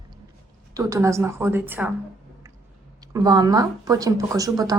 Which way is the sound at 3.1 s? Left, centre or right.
Centre.